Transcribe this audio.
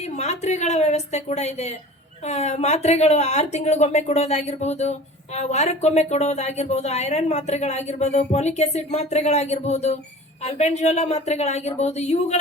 ಮಾತ್ರೆಗಳ ವ್ಯವಸ್ಥೆ ಕೂಡ ಇದೆ. ಮಾತ್ರೆಗಳು 6 ತಿಂಗಳಿಗೊಮ್ಮೆ ಕೊಡೋದಾಗಿರ್ಬೋದು, ವಾರಕ್ಕೊಮ್ಮೆ ಕೊಡೋದಾಗಿರ್ಬೋದು, ಐರನ್ ಮಾತ್ರೆಗಳಾಗಿರ್ಬೋದು, ಫೋಲಿಕ್ ಆಸಿಡ್ ಮಾತ್ರೆಗಳಾಗಿರ್ಬೋದು, ಅಲ್ಬೆಂಡಜೋಲ ಮಾತ್ರೆಗಳಾಗಿರ್ಬೋದು, ಇವುಗಳ.